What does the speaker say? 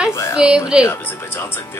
My favourite. आप इसे पहचान सकते।